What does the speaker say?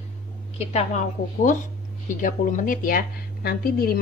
Kita mau kukus 30 menit ya. Nanti di